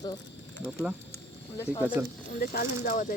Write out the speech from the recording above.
झोपला? ठीक आहे, चल. उद्या शालन जावायचं.